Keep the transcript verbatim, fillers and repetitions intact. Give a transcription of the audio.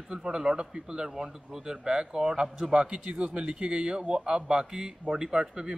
For a lot of people that want to grow their back. और आप जो बाकी चीज़ें उसमें लिखी गई है वो आप बाकी बॉडी पार्ट्स पे भी।